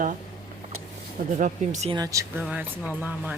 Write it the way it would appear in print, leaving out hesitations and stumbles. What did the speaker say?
Hadi Rabbim zihin açıklığı versin. Allah'a emanet.